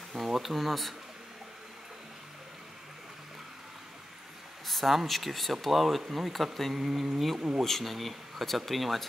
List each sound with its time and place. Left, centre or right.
0.2 s speech: centre
4.6 s speech: centre
7.3 s speech: right
7.6 s speech: centre